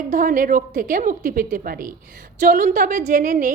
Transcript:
ধরনের রোগ থেকে মুক্তি পেতে পারি। চলুন তবে জেনে নেই।